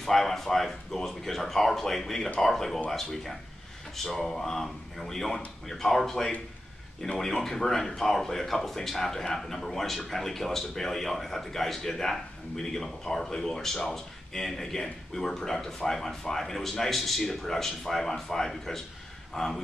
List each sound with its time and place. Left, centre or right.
0.0 s speech: centre